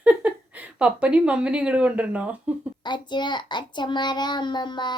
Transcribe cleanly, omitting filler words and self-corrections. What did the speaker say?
പപ്പനെയും മമ്മനെയും ഇങ്ങോട്ട് കൊണ്ടുവരണോ? അച്ഛന്മാരെ അമ്മമാരെ.